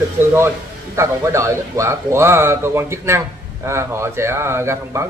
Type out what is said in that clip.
Luật sư thôi, chúng ta còn phải đợi kết quả của cơ quan chức năng, họ sẽ ra thông báo.